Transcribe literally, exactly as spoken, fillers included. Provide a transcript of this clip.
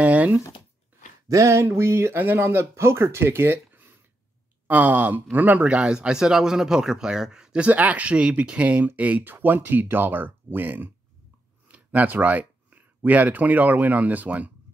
And then we, and then on the poker ticket, um, remember guys, I said I wasn't a poker player. This actually became a twenty dollar win. That's right. We had a twenty dollar win on this one.